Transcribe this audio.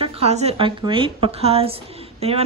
Closet are great because they are.